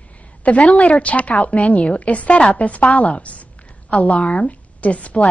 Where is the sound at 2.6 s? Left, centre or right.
Left.